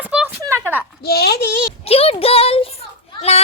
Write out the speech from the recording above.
పోస్తుంది అక్కడ. ఏది? Cute girls.